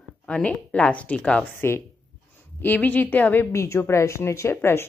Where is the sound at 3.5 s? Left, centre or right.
Left.